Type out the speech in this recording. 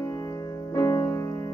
(no speech)